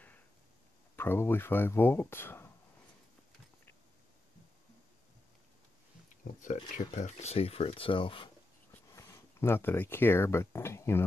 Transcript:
Probably 5 volts. What's that chip have to say for itself? Not that I care, but, you know.